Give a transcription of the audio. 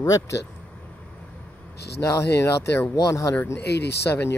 Ripped it. She's now hitting out there 187